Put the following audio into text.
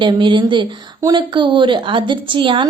இருந்து உனக்கு ஒரு அதிர்ச்சியான